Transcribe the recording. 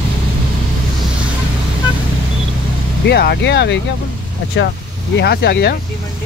भैया आगे आ गए क्या अपन? अच्छा ये यहाँ से आगे है।